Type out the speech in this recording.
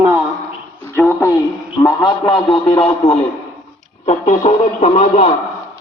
Jyothi Mahatma Jyotirao Phule. Satyashodhak Samaja.